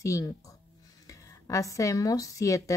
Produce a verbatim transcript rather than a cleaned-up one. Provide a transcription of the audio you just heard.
Cinco. Hacemos siete.